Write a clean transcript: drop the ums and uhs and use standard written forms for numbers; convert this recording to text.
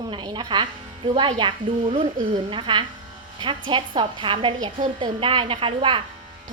รงไหนนะคะ หรือว่าอยากดูรุ่นอื่นนะคะ ทักแชทสอบถามรายละเอียดเพิ่มเติมได้นะคะ หรือว่า